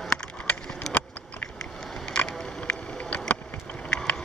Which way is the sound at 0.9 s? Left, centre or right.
Centre.